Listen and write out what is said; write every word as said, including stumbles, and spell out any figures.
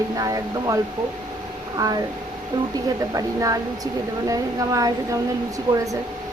না, একদম অল্প। আর রুটি খেতে পারি না, লুচি খেতে পারি না। আমার আয়ুষের জন্মদিনে লুচি করেছে।